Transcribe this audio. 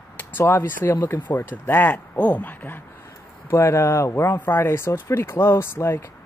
So obviously I'm looking forward to that. Oh my God. But we're on Friday, so it's pretty close. Like,